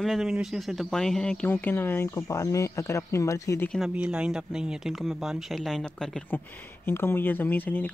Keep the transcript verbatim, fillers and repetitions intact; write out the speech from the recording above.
हमने ज़मीन में से दबाए हैं क्योंकि ना मैं इनको बाद में अगर अपनी मर्ज़ी देखिए ना, अभी ये लाइन अप नहीं है तो इनको मैं बाद में शायद लाइन अप करके रखूँ। इनको मुझे ज़मीन से नहीं।